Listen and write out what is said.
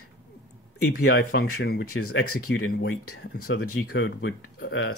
API function, which is execute and wait. And so the G-code would